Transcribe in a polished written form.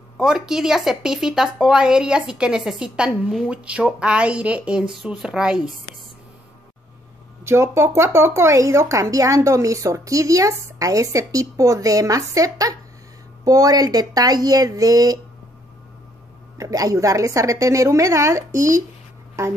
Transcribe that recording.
Orquídeas epífitas o aéreas y que necesitan mucho aire en sus raíces. Yo poco a poco he ido cambiando mis orquídeas a ese tipo de maceta por el detalle de ayudarles a retener humedad y a